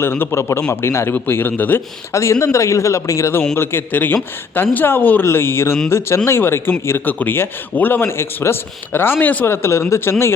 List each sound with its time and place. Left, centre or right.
0.0 s speech: left
2.1 s a man's voice: left
3.5 s speech: left
5.2 s speech: left